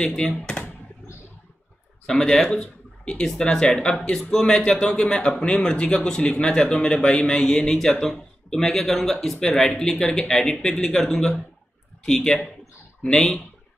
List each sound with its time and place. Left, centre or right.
0.0 s speech: centre
0.4 s computer keyboard: left
2.0 s speech: centre